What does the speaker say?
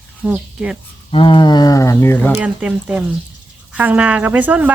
67 นี่ละ ทะเบียนเต็มๆ ข้างหน้าก็ไปส้น